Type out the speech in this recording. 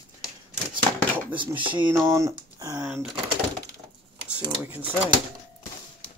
Let's pop this machine on and see what we can say.